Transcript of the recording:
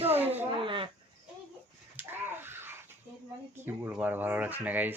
কি বলবো, আর ভালো লাগছে না গাইস।